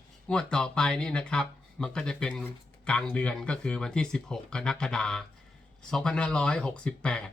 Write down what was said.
งวดต่อไปนี่นะครับ มันก็จะเป็นกลางเดือนก็คือวันที่ 16 กรกฎาคม 2568